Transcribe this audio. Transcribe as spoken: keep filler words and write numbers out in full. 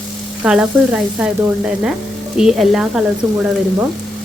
Colourful rice ആയതുകൊണ്ട് തന്നെ ഈ എല്ലാ കളേഴ്സും കൂടെ വരുമ്പോൾ.